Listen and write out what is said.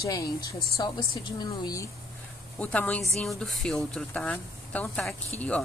Gente, é só você diminuir o tamanhozinho do feltro, tá? Então tá aqui, ó.